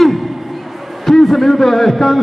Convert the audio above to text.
15 minutos de descanso.